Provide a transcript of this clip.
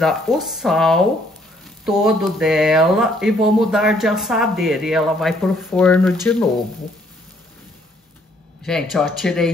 O sal todo dela e vou mudar de assadeira e ela vai pro forno de novo. Gente, ó, tirei.